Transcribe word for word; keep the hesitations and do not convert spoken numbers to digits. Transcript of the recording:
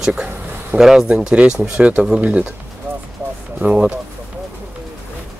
Гораздо интереснее все это выглядит. Ну вот.